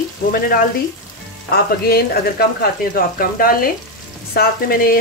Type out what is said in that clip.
वो मैंने डाल दी। आप अगेन अगर कम खाते हैं तो आप कम डाल लें। साथ में मैंने